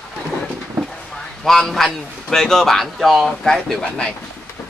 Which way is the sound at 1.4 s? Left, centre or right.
Centre.